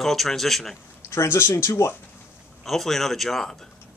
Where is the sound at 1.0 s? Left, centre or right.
Left.